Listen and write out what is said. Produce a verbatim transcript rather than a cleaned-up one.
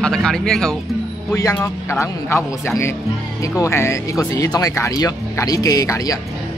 它的咖喱面和不一样哦，佮人门口无相的，一个是一个是彼种的咖喱哦，咖喱鸡咖喱啊。